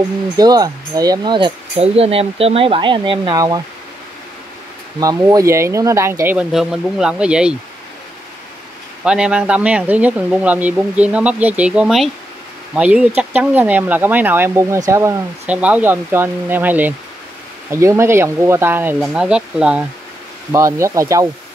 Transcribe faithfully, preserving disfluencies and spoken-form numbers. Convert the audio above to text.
Bung chưa? Thì em nói thật sự với anh em, cái máy bãi anh em nào mà mà mua về nếu nó đang chạy bình thường mình bung làm cái gì? Và anh em an tâm ha, thứ nhất mình bung làm gì bung chi nó mất giá trị của máy. Mà dưới chắc chắn với anh em là cái máy nào em bung em sẽ sẽ báo cho cho anh em hay liền. Ở dưới mấy cái dòng Kubota này là nó rất là bền, rất là trâu.